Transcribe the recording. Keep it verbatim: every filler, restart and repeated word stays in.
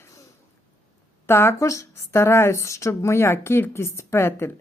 Також стараюсь, щоб моя кількість петель.